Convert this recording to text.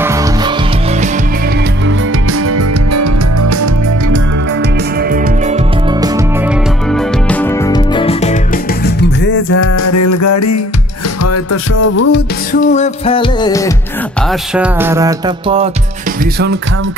ভেজা রেলগাড়ি হয়তো সবুজ ছুঁয়ে ফেলে, আশার আটা পথ ভীষণ খাম।